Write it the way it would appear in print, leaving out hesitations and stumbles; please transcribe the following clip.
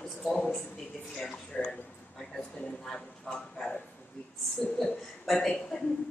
Was always a big adventure, and my husband and I would talk about it for weeks. But they couldn't.